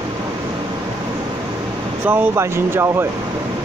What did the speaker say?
双湖板新交汇。